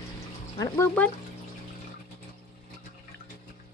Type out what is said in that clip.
Want it, little bud?